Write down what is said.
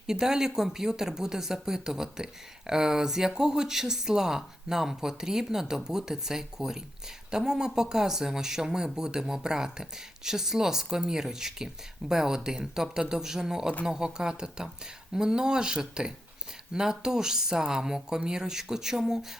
І далі комп'ютер буде запитувати, з якого числа нам потрібно добути цей корінь. Тому ми показуємо, що ми будемо брати число з комірочки B1, тобто довжину одного катета, множити на ту ж саму комірочку. Чому?